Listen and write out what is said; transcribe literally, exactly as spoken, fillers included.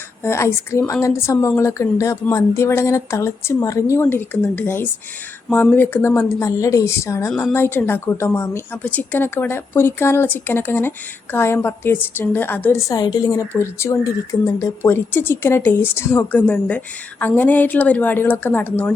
Ice cream അങ്ങനത്തെ സംഭവങ്ങളൊക്കെ ഉണ്ട്. അപ്പോൾ മന്തി ഇവിടെ ഇങ്ങനെ തിളച്ച് മറിഞ്ഞുകൊണ്ടിരിക്കുന്നുണ്ട് ഗൈസ്. മാമി വെക്കുന്ന മന്തി നല്ല ടേസ്റ്റാണ്, നന്നായിട്ടുണ്ടാക്കും കേട്ടോ മാമി. അപ്പോൾ ചിക്കനൊക്കെ ഇവിടെ പൊരിക്കാനുള്ള ചിക്കനൊക്കെ ഇങ്ങനെ കായം പരട്ടി വെച്ചിട്ടുണ്ട്. അതൊരു സൈഡിൽ ഇങ്ങനെ പൊരിച്ചു കൊണ്ടിരിക്കുന്നുണ്ട്. പൊരിച്ച ചിക്കനെ ടേസ്റ്റ് നോക്കുന്നുണ്ട്. അങ്ങനെയായിട്ടുള്ള പരിപാടികളൊക്കെ നടന്നുകൊണ്ട്.